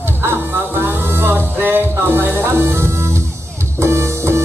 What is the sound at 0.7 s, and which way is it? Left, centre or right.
Music, right.